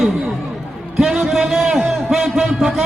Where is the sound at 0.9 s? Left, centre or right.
Centre.